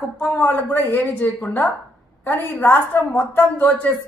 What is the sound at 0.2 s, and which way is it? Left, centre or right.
Speech, left.